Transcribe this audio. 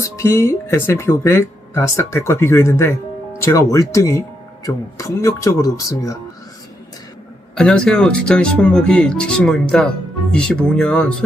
코스피, S&P 500, 나스닥 100과 비교했는데 제가 월등히 좀 폭력적으로 높습니다. 안녕하세요. 직장인 시범모기 직신모입니다. 25년.